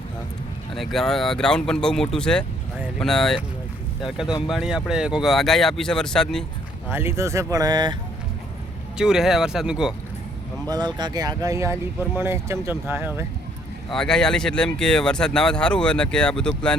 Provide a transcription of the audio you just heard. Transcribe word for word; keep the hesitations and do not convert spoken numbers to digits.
અને ગ્રાઉન્ડ પણ બહુ મોટું છે. પણ ત્યારે તો અંબાણી આપણે કોઈક આગાહી આપી છે વરસાદની. હાલી તો છે પણ કેવું રહે આ વરસાદનું કહો? અંબાલાલ કાકે આગાહી આલી પ્રમાણે ચમચમ થાય હવે. આગાહી આલી છે એટલે એમ કે વરસાદ ના આવે તો સારું હોય ને કે આ બધો પ્લાન.